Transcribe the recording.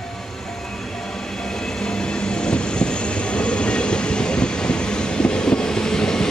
(no speech)